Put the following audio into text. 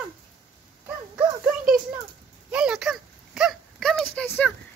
Come, go, go in the snow. Yalla, come, come, come in the snow.